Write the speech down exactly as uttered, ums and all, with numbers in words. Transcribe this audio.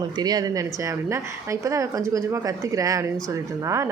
உங்களுக்கு தெரியாதுன்னு நினச்சேன் அப்படின்னா, நான் இப்போ தான் கொஞ்சம் கொஞ்சமாக கற்றுக்கிறேன் அப்படின்னு சொல்லிட்டு இருந்தான்.